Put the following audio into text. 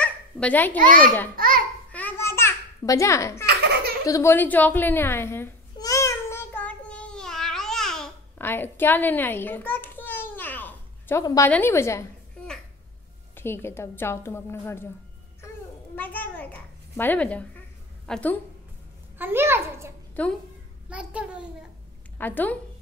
बजाए कि नहीं बजाए? हाँ, बजा। बजाए? तो बोली चौक लेने आए हैं। नहीं, हमने चौक नहीं आया है। आए क्या लेने आई है? चौक नहीं आए। चौक बाजा नहीं बजाए? ना। ठीक है, तब जाओ तुम अपना घर जाओ। हम बजा बजा। बाजा बजा। और तुम? हम भी बजा। तुम? और तुम?